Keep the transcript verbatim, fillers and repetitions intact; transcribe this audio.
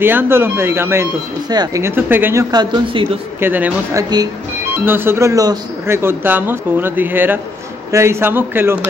Los medicamentos, o sea, en estos pequeños cartoncitos que tenemos aquí, nosotros los recortamos con una tijera, revisamos que los